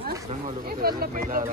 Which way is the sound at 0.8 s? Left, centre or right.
Right.